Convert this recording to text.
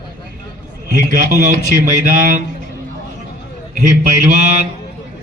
हे गावगावचे मैदान, हे पैलवान.